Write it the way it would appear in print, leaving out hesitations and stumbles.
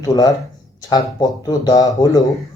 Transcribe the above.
তোলার ছাড়পত্র দেওয়া হলেও।